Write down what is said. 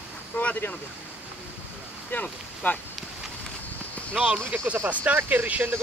Provate piano piano. Piano piano, vai. No, lui che cosa fa? Stacca e riscende.